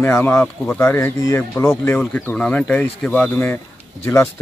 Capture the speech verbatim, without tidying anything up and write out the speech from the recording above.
हम आपको बता रहे हैं कि ये ब्लॉक लेवल की टूर्नामेंट है। इसके बाद में जिला।